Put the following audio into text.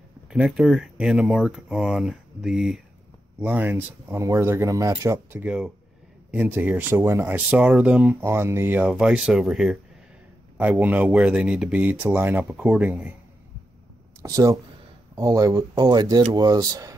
connector and a mark on the lines on where they're going to match up to go into here. So when I solder them on the vise over here, I will know where they need to be to line up accordingly. So all I did was